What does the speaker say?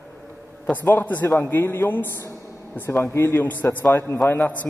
Das Wort des Evangeliums der zweiten Weihnachtsmesse.